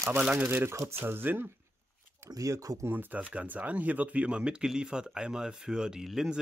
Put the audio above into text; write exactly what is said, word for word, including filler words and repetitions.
Aber lange Rede, kurzer Sinn. Wir gucken uns das Ganze an. Hier wird wie immer mitgeliefert, einmal für die Linse.